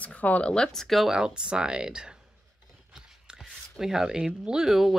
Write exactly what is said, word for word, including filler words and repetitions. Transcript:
It's called Let's Go Outside. We have a blue.